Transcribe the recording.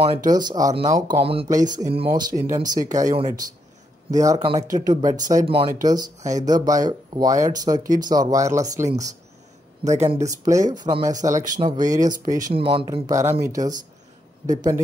Monitors are now commonplace in most intensive care units. They are connected to bedside monitors either by wired circuits or wireless links. They can display from a selection of various patient monitoring parameters depending